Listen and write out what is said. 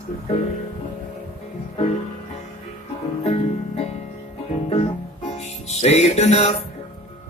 She saved enough.